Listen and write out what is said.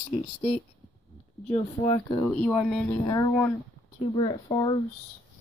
Stick, Joe Flacco, Eli Manning, another one, two Brett Favre.